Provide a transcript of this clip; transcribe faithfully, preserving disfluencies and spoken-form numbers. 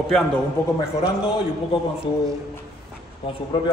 Copiando, un poco mejorando y un poco con su, con su propia.